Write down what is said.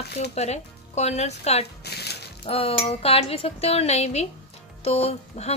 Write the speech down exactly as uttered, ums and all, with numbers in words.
आपके ऊपर है, कॉर्नर्स काट आ, काट भी सकते हैं और नहीं भी। तो हम।